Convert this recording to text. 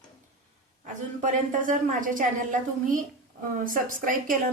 अजूनपर्यंत जर माझ्या चॅनलला तुम्ही सबस्क्राईब केलं